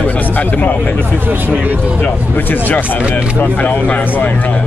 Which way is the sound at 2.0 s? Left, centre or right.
Left.